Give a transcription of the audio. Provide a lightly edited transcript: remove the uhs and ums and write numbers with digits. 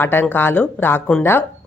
ఆటంకాలు రాకుండా.